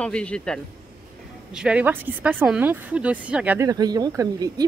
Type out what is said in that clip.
Végétal. Je vais aller voir ce qui se passe en non-food aussi. Regardez le rayon comme il est